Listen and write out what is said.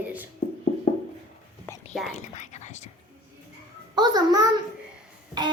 Ben iyi değilim arkadaşlar. O zaman.